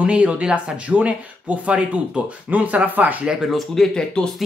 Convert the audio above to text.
Nero della stagione, può fare tutto. Non sarà facile, per lo scudetto è tostissimo.